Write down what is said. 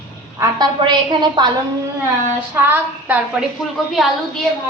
আর তারপরে এখানে পালং শাক, তারপরে ফুলকপি আলু দিয়ে।